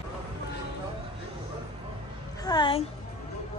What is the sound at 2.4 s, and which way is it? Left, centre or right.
Speech, centre.